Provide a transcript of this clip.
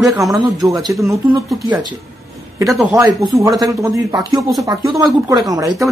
কামড়ানোর যোগ আছে। তো নতুনত্ব কি আছে? এটা তো হয়, পশু ঘরে থাকলে তোমাদের যদি পাখিও পোষো, পাখিও তোমায় গুট করে কামড়ায়, এতে।